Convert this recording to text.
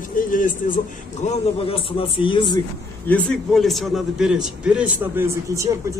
Книги есть главное богатство нации — язык. Язык более всего надо беречь. Беречь надо язык и черпать.